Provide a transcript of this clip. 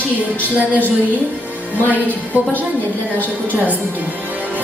Члени журі мають побажання для наших учасників.